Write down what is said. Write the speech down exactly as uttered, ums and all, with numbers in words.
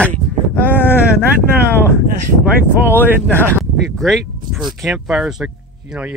Uh, not now. Might fall in now. Be great for campfires, like, you know, you